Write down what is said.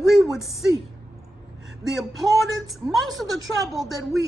We would see the importance, most of the trouble that we